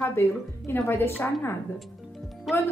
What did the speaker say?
Cabelo e não vai deixar nada. Quando